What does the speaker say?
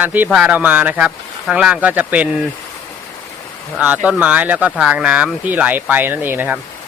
ที่พาเรามานะครับ ข้างล่างก็จะเป็น ต้นไม้แล้วก็ทางน้ำที่ไหลไปนั่นเองนะครับ